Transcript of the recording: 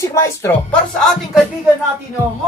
Maestro, para sa ating kaibigan natin,